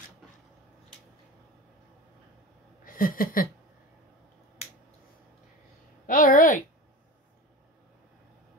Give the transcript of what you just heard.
Alright.